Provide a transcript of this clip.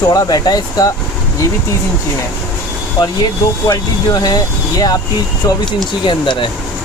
चौड़ा बैठा है इसका, ये भी 30 इंची में है। और ये दो क्वालिटी जो है ये आपकी 24 इंची के अंदर है।